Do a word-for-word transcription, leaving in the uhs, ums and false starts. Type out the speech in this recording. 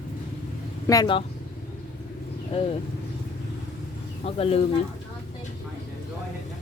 แม่นบ่ เออ เขาก็ลืมอยู่